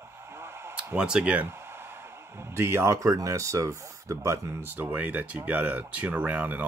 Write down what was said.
Once again, the awkwardness of the buttons, the way that you gotta tune around and